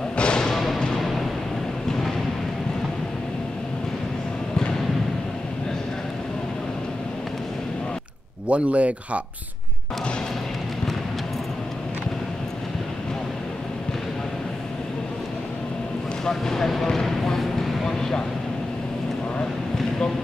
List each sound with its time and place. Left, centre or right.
0.1 s thump: left
0.9 s music: centre
8.5 s speech: right
16.3 s speech: centre
17.8 s vehicle: centre